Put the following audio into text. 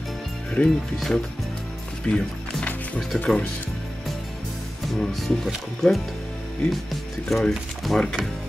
Гривні 50 копійок. Ось така ось у нас супер комплект і цікаві марки.